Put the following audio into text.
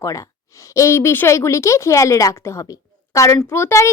করা। এই বিষয়গুলিকে খেয়ালে রাখতে হবে, কারণ প্রতারিত।